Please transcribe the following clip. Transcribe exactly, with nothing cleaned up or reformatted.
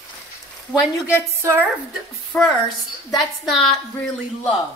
When you get served first, that's not really love.